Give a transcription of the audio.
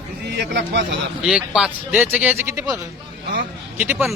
1,05,000. 1.5. द्यायचं घ्यायचं किती पण? किती पण?